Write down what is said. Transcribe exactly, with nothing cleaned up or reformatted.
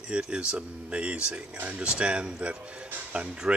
It is amazing. I understand that Andrea.